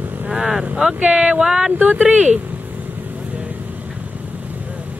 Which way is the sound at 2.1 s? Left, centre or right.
Right.